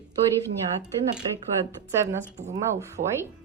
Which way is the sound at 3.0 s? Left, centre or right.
Right.